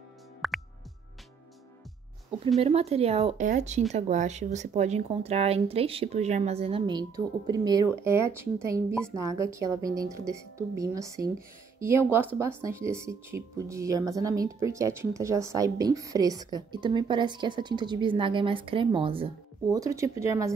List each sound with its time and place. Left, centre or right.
0.4 s music: centre
2.6 s speech: centre